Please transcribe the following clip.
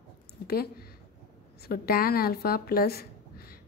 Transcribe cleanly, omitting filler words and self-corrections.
Okay, so tan alpha plus.